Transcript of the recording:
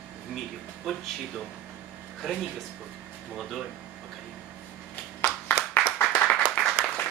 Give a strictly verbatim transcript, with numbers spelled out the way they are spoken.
В мире отчий дом. Храни Господь молодое поколение.